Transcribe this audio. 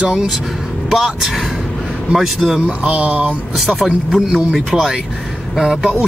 Songs, but most of them are the stuff I wouldn't normally play, but all